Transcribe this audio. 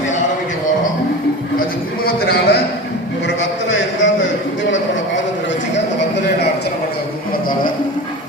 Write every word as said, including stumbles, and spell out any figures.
ஆரம்பிக்க போகிறோம். அது குங்குமத்தினால ஒரு வத்தலை இருந்தால் அந்த குத்து விளக்கோட பாதத்தில் வச்சுக்க, அந்த வத்தலையில அர்ச்சனை பண்ணுங்க குங்குமத்தால.